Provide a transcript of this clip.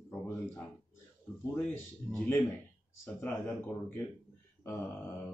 Proposal था और पूरे जिले में 17,000 करोड़ के।